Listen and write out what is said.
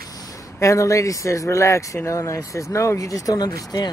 And the lady says, relax, you know, and I says, no, you just don't understand.